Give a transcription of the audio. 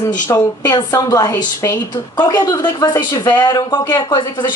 Estou pensando a respeito. Qualquer dúvida que vocês tiveram, qualquer coisa que vocês